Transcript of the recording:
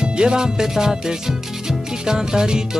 Llevan petates y cantaritos.